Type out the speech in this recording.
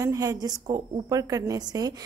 है जिसको ऊपर करने से।